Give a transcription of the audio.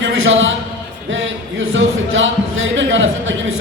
Gümüşalan ve Yusuf Can Zeybek arasındaki müsabaka.